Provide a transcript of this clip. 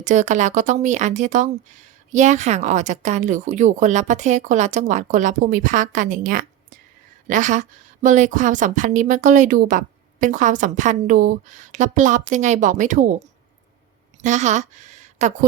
เจอกันแล้วก็ต้องมีอันที่ต้อง แยกห่างออกจากกันหรืออยู่คนละประเทศคนละจังหวัดคนละภูมิภาคกันอย่างเงี้ย นะคะมันเลยความสัมพันธ์นี้มันก็เลยดูแบบเป็นความสัมพันธ์ดู ลับๆยังไงบอกไม่ถูก นะคะแต่คุณ